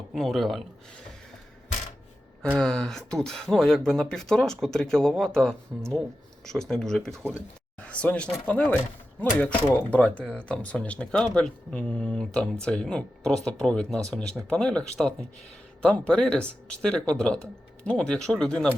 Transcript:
Ну, реально. Тут, ну, якби на півторашку 3 кВт, ну, щось не дуже підходить. Сонячних панелей, ну, якщо брати там сонячний кабель, там цей, ну, просто провід на сонячних панелях штатний, там переріз 4 квадрати. Ну, от якщо людина